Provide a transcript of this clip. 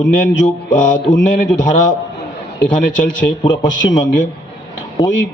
উন্নয়নের যে ধারা এখানে চলছে পুরো পশ্চিমবঙ্গে, ওই।